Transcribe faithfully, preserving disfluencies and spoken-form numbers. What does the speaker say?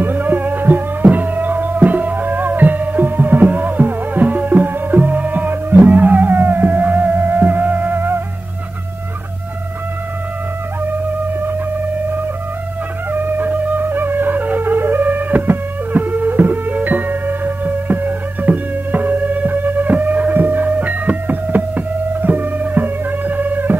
(no speech)